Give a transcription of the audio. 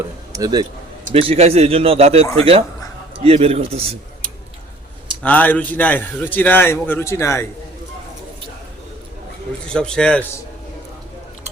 এই দেখ, বেশি খাইছে এই জন্য দাঁতের থেকে ইয়ে বের করতেছে। নাই, রুচি নাই, রুচি নাই, মুখে রুচি নাই, রুচি সব শেষ।